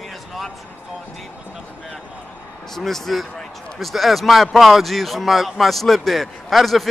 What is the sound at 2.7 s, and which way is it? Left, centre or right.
A man's voice, centre.